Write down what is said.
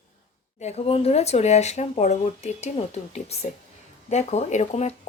দেখো বন্ধুরা, চলে আসলাম পরবর্তী একটি নতুন টিপসে। দেখো, এরকম এক